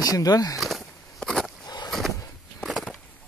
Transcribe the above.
Done.